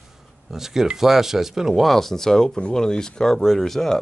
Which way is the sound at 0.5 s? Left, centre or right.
Centre.